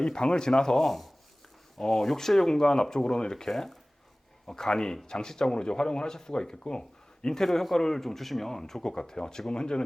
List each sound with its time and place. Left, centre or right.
0.0 s speech: centre
0.9 s speech: centre
1.8 s speech: centre
3.5 s speech: centre; by 7.4 s left
7.4 s speech: centre